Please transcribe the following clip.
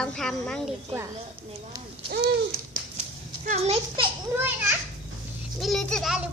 องทำบ้างดีกว่า ทำไม่เป็นด้วยนะ ไม่รู้จะได้หรือ